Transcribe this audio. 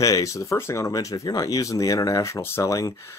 Okay, so the first thing I want to mention, if you're not using the international selling